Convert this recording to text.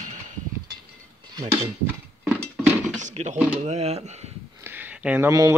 I can just get a hold of that. And I'm gonna